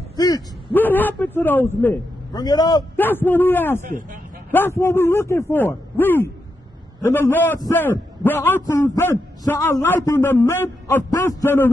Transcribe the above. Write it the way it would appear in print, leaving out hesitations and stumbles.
Teach. What happened to those men? Bring it out. That's what we asking. That's what we looking for. Read. And the Lord said, Whereunto then shall I liken the men of this generation?